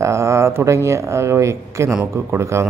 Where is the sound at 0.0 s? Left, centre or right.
Right.